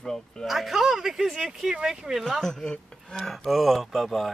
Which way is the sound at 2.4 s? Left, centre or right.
Centre.